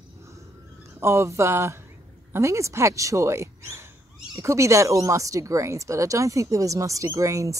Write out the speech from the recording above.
of, I think it's pak choi. It could be that or mustard greens, but I don't think there was mustard greens.